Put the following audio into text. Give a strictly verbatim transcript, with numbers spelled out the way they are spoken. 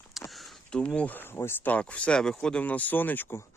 Тому ось так. Все, виходимо на сонечко.